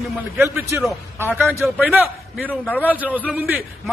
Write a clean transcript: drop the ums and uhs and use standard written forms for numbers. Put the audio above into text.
మిమ్మల్ని గెలిపించారో ఆ ఆకాంక్షల పైన మీరు నడవాల్సిన అవసరం ఉంది.